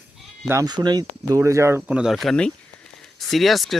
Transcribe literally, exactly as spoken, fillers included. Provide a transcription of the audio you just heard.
দাম শুনেই দৌড়ে যাওয়ার কোনো দরকার নেই। সিরিয়াস।